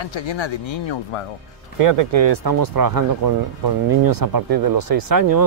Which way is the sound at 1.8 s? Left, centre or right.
Right.